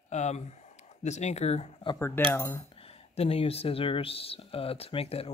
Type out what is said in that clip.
this anchor up or down. Then I use scissors to make that